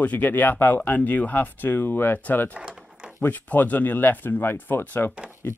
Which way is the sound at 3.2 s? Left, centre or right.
Left.